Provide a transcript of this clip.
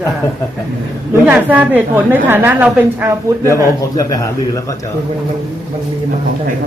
หนูอยากทราบเหตุผลในฐานะเราเป็นชาวพุทธ เดี๋ยวผมจะไปหารือแล้วก็จะ มันมีมา